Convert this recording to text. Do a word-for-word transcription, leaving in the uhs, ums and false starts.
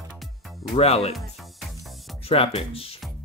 Rowlet, Trapinch.